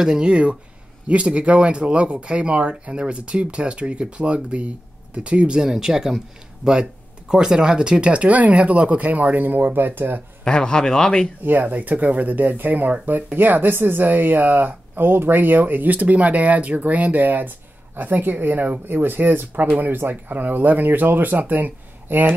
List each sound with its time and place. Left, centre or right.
0.0 s speech: centre
0.3 s speech: right
5.6 s speech: centre; by 10.2 s right
10.4 s speech: left
11.6 s speech: right